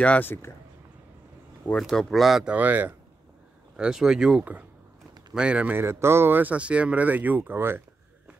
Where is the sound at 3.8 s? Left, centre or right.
Centre; by 7.8 s right.